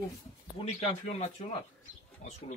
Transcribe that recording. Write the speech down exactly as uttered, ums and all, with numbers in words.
Bunic campion național. Masculul.